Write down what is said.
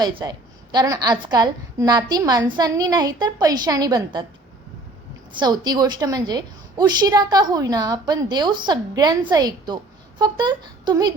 आहे, कारण आजकाल नाती माणसांनी नाही तर पैशानी बनतात. चौथी गोष्ट म्हणजे उशिरा का होईना पण देव सगळ्यांचं ऐकतो, फक्त तुम्ही.